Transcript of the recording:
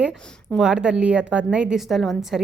ವಾರದಲ್ಲಿ ಅಥವಾ 15 ದಿವಸದಲ್ಲಿ ಒಂದು ಸರಿ.